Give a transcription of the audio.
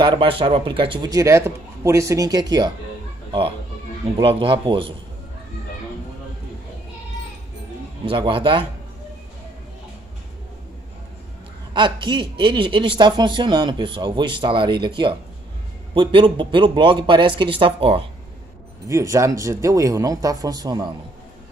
Baixar o aplicativo direto por esse link aqui, ó. Ó, no blog do Raposo. Vamos aguardar. Aqui ele está funcionando, pessoal. Eu vou instalar ele aqui, ó. Pelo blog parece que ele está, ó. Viu? Já deu erro, não está funcionando.